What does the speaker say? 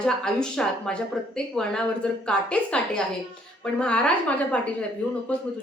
आयुष्यात माझ्या प्रत्येक वळणावर जर काटेच काटे आहे, पण महाराज माझ्या पाठीशी आहे, भिवू नकोस, मी.